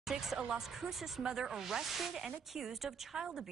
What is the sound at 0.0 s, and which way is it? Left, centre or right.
Speech, centre.